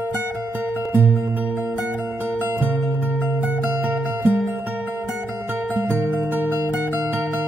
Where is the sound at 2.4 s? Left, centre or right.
Right.